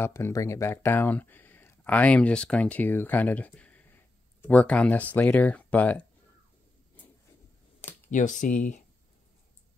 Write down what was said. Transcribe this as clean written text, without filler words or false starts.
Up and bring it back down. I am just going to kind of work on this later, but you'll see.